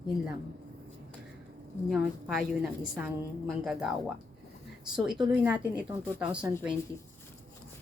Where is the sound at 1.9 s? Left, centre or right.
Centre.